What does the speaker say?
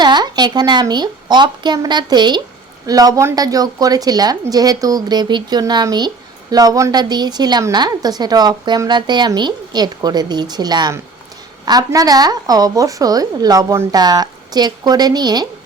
এখানে আমি অফ ক্যামেরাতেই লবণটা যোগ করেছিলাম, যেহেতু গ্রেভির জন্য আমি লবণটা দিয়েছিলাম না, তো সেটা অফ ক্যামেরাতে আমি এড করে দিয়েছিলাম। আপনারা অবশ্যই লবণটা চেক করে নিয়ে।